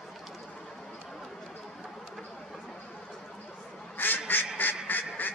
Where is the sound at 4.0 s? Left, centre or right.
Left.